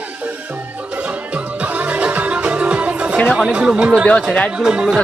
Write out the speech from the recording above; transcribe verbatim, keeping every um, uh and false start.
এখানে অনেকগুলো মূল্য দেওয়া আছে, রাইডগুলো মূল্য।